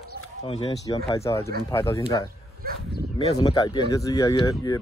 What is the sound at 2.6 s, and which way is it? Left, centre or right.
Speech, right.